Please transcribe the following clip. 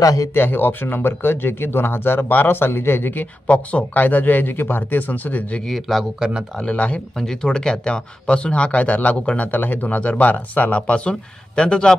आहे ते आहे ऑप्शन नंबर क, जे की 2012 साली जे आहे जे की पॉक्सो कायदा जो आहे जे की भारतीय संसदेत जे की लागू करण्यात आलेला आहे. म्हणजे थोडक्यात त्यापासून हा कायदा लागू करण्यात आला आहे 2012 सालापासून. त्यानंतरचा.